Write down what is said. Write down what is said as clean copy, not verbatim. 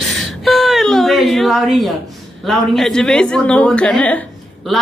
Ai, Laurinha. Um beijo, Laurinha. Laurinha é de vez em nunca, né?